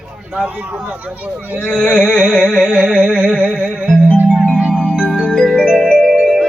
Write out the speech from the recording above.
નારદીપુરના.